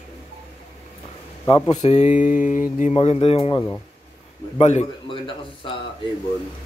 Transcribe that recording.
Tapos eh, hindi maganda yung ano, balik. Maganda kasi sa Avon.